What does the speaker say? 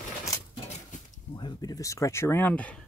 We'll have a bit of a scratch around.